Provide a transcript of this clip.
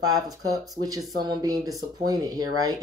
Five of Cups, which is someone being disappointed here, right?